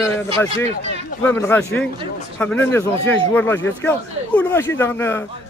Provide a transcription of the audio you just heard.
Lɣaci, même lɣaci, ḥemmlen les anciens joueurs de la JSK, u lɣaci daɣen,